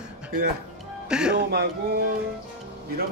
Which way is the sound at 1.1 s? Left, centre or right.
Centre.